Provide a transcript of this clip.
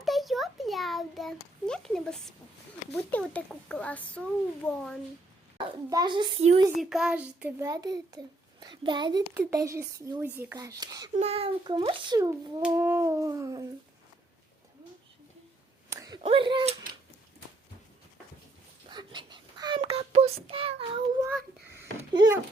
Та йо, правда. Як не бути у таку класу вон. Даже Сьюзі каже, видите? Видите, даже Сьюзі каже: "Мамко, може вон". Ура! Мене мамка пустила вон. Ну,